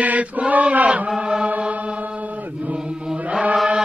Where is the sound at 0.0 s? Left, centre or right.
Right.